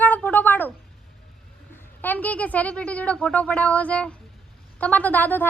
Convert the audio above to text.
Photo પાડો. એમ કે celebrity જોડે ફોટો પડાવવો છે. તમારે તો દાદો.